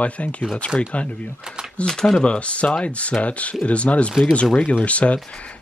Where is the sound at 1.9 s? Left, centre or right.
Centre.